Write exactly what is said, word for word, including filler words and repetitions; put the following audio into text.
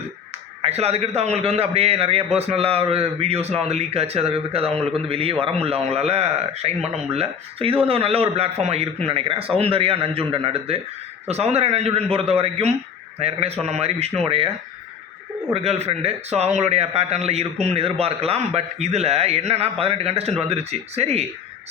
ஆக்சுவலாக அதுக்கடுத்து அவங்களுக்கு வந்து அப்படியே நிறைய பர்சனலாக ஒரு வீடியோஸ்லாம் வந்து லீக் ஆச்சு. அதுக்கு அது அவங்களுக்கு வந்து வெளியே வர முடியல, அவங்களால ஷைன் பண்ண முடியல. ஸோ இது வந்து ஒரு நல்ல ஒரு பிளாட்ஃபார்மாக இருக்கும்னு நினைக்கிறேன். சௌந்தர்யா நஞ்சுண்டன் அடுத்து. ஸோ சௌந்தர்யா நஞ்சுண்டன் பொறுத்த வரைக்கும் நான் ஏற்கனவே சொன்ன மாதிரி விஷ்ணுவுடைய ஒரு girl friend. So அவங்களுடைய பேட்டர்னில் இருக்கும்னு எதிர்பார்க்கலாம். பட் இதில் என்னென்னா பதினெட்டு கண்டஸ்டன்ட் வந்துருச்சு. சரி.